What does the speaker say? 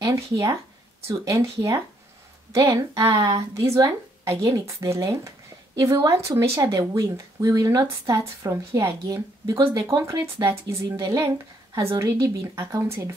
End here to end here. Then this one, again, it's the length. If we want to measure the width, we will not start from here again because the concrete that is in the length has already been accounted.